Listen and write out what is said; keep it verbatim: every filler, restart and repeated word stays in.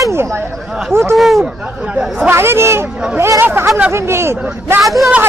وطوب. وبعدين إيه؟ لقينا ناس صحابنا واقفين بعيد، بعتونا.